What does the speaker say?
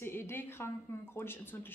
CED-Kranken, chronisch entzündliche